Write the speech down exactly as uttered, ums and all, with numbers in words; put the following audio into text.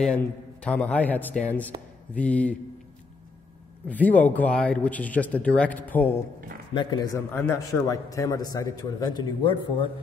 End Tama hi-hat stands, the VeloGlide, which is just a direct pull mechanism. I'm not sure why Tama decided to invent a new word for it.